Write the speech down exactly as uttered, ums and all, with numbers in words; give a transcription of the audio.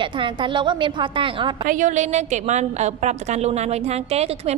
ថាតើលោកមានភស្តុតាងអត់ហើយយូលីនគេបានប្រាប់ទៅកាន់លូណានវិញថាគេគឺគ្មាន។